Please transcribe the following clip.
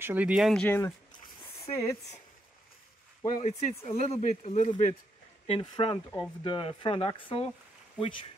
Actually, the engine sits, well, it sits a little bit in front of the front axle, which